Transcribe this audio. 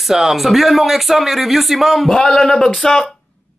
Exam. Sabihan mo ang exam, i-review si ma'am. Bahala na bagsak.